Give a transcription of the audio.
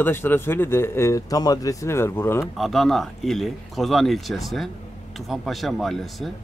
Arkadaşlara söyle de tam adresini ver buranın. Adana ili, Kozan ilçesi, Tufanpaşa Mahallesi.